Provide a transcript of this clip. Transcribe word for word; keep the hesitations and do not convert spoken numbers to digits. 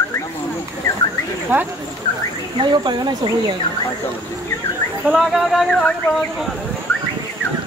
है? नहीं हो पाएगा ना, ऐसे हो जाएगा। चलो आगे आगे आगे आगे बढ़ो, आगे बढ़ो।